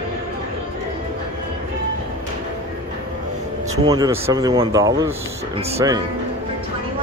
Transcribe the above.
$271? Insane.